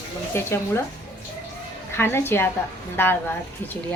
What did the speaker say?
मग त्याच्यामुळं खाणंच आहे आता डाळ भात खिचडी.